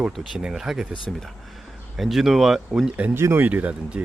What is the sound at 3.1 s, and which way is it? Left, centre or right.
Speech, right.